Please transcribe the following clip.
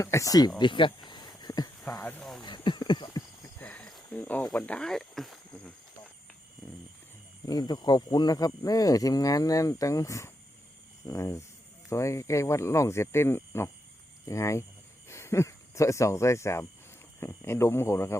อาชีพดีครับ ขาออก ออกมาได้ นี่ต้องขอบคุณนะครับเนอะทีมงานนั้นตั้ง ซอยใกล้วัดล่องเสียเต้นเนาะ ยังไง ซอย 2ซอย 3ไอ้ดมเขานะครับ